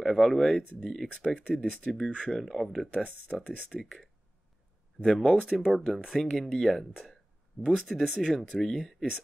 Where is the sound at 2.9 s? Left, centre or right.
Left.